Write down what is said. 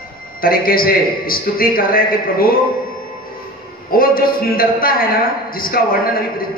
तरीके से स्तुति कर रहे हैं कि प्रभु वो जो सुंदरता है ना, जिसका वर्णन अभी।